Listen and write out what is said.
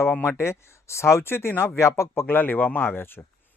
માટે સાવચેતીના વ્યાપક પગલાં લેવામાં આવ્યા છે.